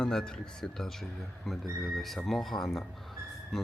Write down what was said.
На Нетфліксі теж є, ми дивилися. Моана. Ну,